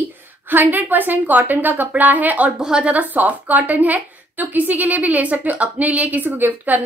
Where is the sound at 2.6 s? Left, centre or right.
Centre.